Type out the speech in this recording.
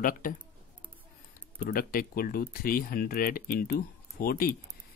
Product equal to 300 into 40।